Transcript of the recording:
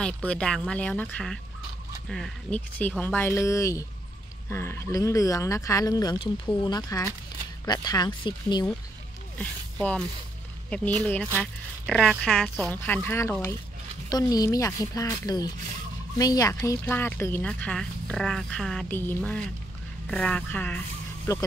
เปิดด่างมาแล้วนะคะ นี่สีของใบเลย เหลืองๆนะคะเหลืองๆชมพูนะคะ กระถาง10 นิ้ว ฟอร์ม แบบนี้เลยนะคะ ราคา 2,500 ต้นนี้ไม่อยากให้พลาดเลย ไม่อยากให้พลาดเลยนะคะ ราคาดีมาก ราคาปก